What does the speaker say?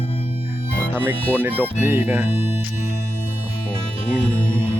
ถ้าไม่โกนในดกนี่อีกนะ โอ้โห